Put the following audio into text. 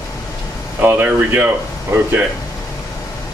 Oh, there we go. Okay.